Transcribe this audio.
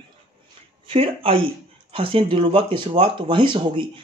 फिर आई हसीन दिलरुबा की शुरुआत वहीं से होगी।